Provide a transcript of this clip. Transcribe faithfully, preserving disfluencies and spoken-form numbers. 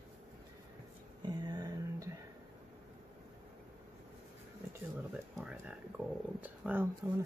And I do a little bit more of that gold. Well, I want to